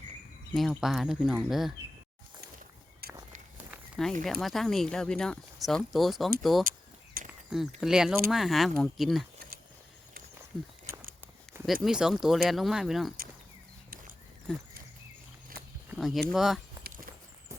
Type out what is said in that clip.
แมวป่าเด้อพี่น้องเด้อ มาอีกแล้วมาทางนี้อีกแล้วพี่น้องสองตัวสองตัวเพิ่นเลียนลงมาหาหมองกินน่ะ เบ็ดมีสองตัวเลียนลงมาพี่น้อง มองเห็นบ่?